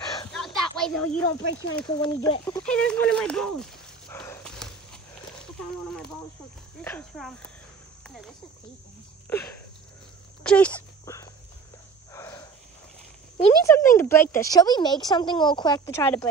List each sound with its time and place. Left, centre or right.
0.7 s speech: centre
1.4 s speech: left
1.9 s speech: centre
4.1 s dog: centre
6.8 s speech: centre
9.3 s speech: centre
10.4 s a sound: centre
13.4 s speech: centre